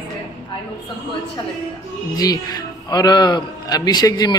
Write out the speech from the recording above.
I hope सबको अच्छा लगेगा। जी, और अभिषेक जी।